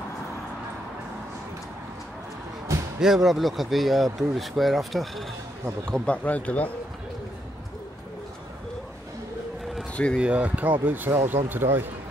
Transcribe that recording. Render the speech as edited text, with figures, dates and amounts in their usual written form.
Yeah, we'll have a look at the Brewery Square after. Have a come back round to that. See the car boot sales on today.